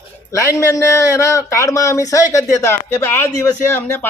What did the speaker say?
લાઇનમેનને એના કાર્ડમાં અમે સહી કરી દેતા કે ભાઈ, આ દિવસે અમને.